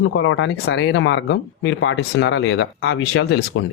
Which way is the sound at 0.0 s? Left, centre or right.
Left.